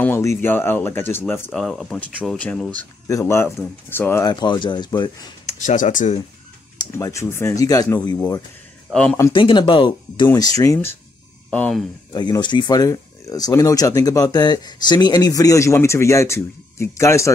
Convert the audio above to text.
I want to leave y'all out like I just left a bunch of troll channels. There's a lot of them, so I apologize. But shouts out to my true fans. You guys know who you are. I'm thinking about doing streams, like, you know, Street Fighter. So let me know what y'all think about that. Send me any videos you want me to react to. You gotta start.